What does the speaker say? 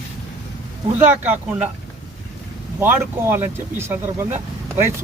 వృధా కాకుండా వాడుకోవాలని చెప్పి ఈ సందర్భంగా రైతు.